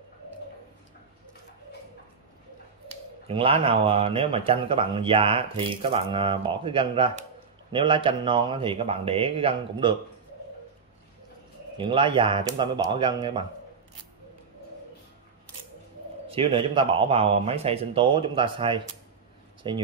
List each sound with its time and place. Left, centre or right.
3.3 s speech: centre
11.7 s speech: centre
16.3 s speech: centre